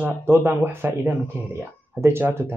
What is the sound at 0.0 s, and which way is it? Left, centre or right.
Speech, right.